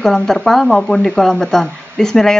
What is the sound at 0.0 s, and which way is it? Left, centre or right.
A woman's voice, centre.